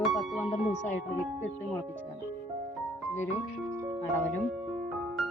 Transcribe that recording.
10-12 ദിവസമായിട്ട് വിത്തിട്ട് മുളപ്പിച്ചതാണ്. ഇതിലൊരു പടവലും.